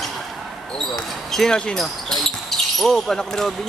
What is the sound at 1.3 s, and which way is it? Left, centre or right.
Speech, centre.